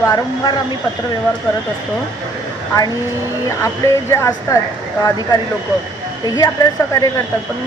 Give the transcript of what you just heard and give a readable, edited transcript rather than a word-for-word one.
वारंवार आम्ही पत्रव्यवहार करत असतो आणि आपले जे असतात अधिकारी लोक, तेही आपल्याला सहकार्य करतात, पण.